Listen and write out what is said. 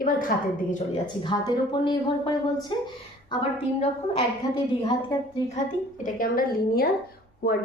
এবার ঘাতের দিকে চলে যাচ্ছি। ঘাতের উপর নির্ভর করে বলছে আবার তিন রকম, একঘাতি, দ্বিঘাতি আর ত্রিঘাতি। এটাকে আমরা লিনিয়ার,